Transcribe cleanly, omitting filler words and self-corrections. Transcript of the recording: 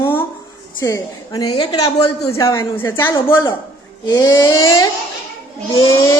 છે અને એકડા બોલતું જવાનું છે. ચાલો બોલો. 1, 2.